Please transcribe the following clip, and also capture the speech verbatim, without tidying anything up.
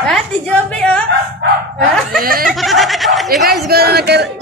Ah, Ti Joby, oh. Eh, eh guys, gonna nagka.